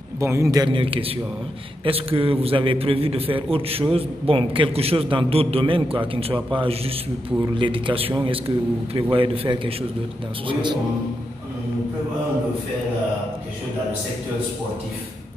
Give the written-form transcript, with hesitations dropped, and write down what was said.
Bon, une dernière question, hein. Est-ce que vous avez prévu de faire autre chose, bon, quelque chose dans d'autres domaines, quoi, qui ne soit pas juste pour l'éducation? Est-ce que vous prévoyez de faire quelque chose d'autre dans ce sens? Nous prévoyons de faire quelque chose dans le secteur sportif.